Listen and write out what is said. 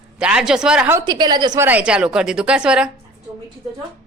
તો આ જો સ્વરા, સૌથી પહેલા જો સ્વરાએ ચાલુ કરી દીધું કા સ્વરા? જો મીઠી તો જો.